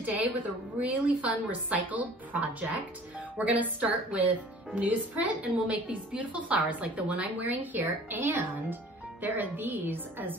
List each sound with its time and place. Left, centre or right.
0.0 s a woman's voice: right